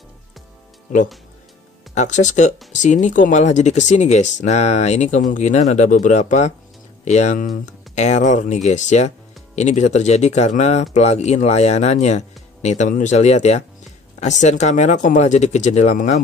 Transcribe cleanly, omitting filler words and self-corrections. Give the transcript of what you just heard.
Loh, akses ke sini kok malah jadi ke sini guys. Nah, ini kemungkinan ada beberapa yang error nih guys ya. Ini bisa terjadi karena plugin layanannya. Nih teman-teman bisa lihat ya. Asisten kamera kok malah jadi ke jendela mengambang.